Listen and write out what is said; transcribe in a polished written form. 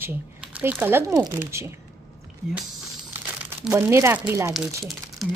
છે, કંઈક અલગ મોકલી છે. યસ. બંને રાખડી લાગે છે.